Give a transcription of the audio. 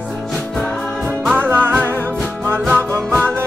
My life, my lover, my